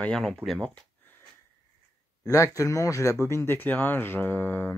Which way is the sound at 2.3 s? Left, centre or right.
Left.